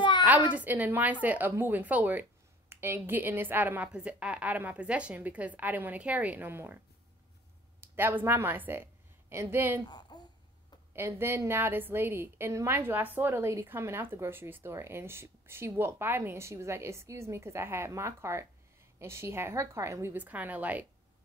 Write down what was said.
I was just in the mindset of moving forward and getting this out of my possession because I didn't want to carry it no more. That was my mindset. And then now this lady, and mind you, I saw the lady coming out the grocery store, and she walked by me and she was like, excuse me, because I had my cart and she had her cart, and we was kind of like